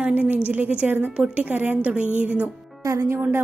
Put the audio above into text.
അവന്റെ നെഞ്ചിലേക്ക് ചേർന്ന് പൊട്ടിക്കരയാൻ തുടങ്ങിയിരുന്നു. കരഞ്ഞുകൊണ്ട്.